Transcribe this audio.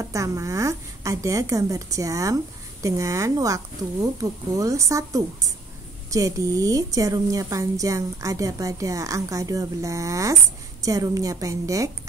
Pertama, ada gambar jam dengan waktu pukul 1. Jadi, jarumnya panjang ada pada angka 12, jarumnya pendek